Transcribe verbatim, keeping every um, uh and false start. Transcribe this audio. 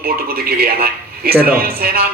മുമ്പോട്ട് കുതിക്കുകയാണ്. കേട്ടോ? ഇസ്രായേൽ സേനാ.